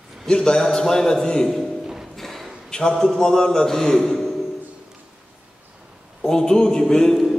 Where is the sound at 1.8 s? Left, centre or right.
Centre.